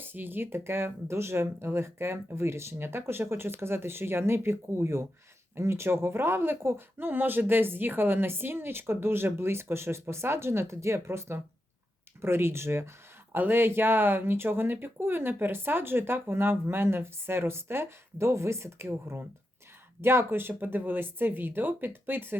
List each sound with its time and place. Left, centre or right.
0.0 s speech: right